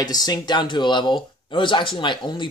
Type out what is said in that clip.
I had to sink down to a level. It was actually my only